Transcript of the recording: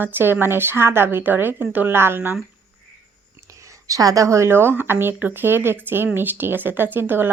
হচ্ছে মানে সাদা ভিতরে, কিন্তু লাল না, সাদা হইলেও আমি একটু খেয়ে দেখছি মিষ্টি আছে। তা চিন্তা করলাম।